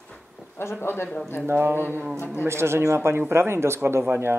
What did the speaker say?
Żeby odebrał ten No, materiał. Myślę, że nie ma pani uprawnień do składowania.